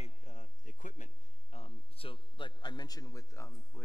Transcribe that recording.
Equipment. So like I mentioned with